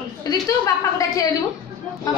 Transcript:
ରିତୁ, ବାପାକୁ ଡାକି ଆଣିବୁ।